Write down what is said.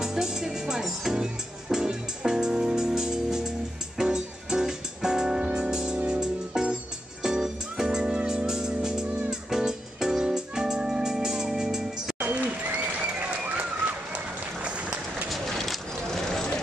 Step 5.